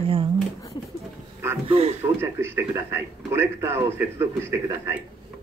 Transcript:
パッドを装着してください。コネクターを接続してください。